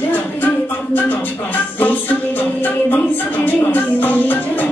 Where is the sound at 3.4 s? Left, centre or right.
Left.